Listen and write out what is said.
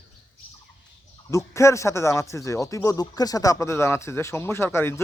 দুঃখের সাথে জানাচ্ছি যে, অতীব দুঃখের সাথে আপনাদের জানাচ্ছি যে সৌম্য সরকার।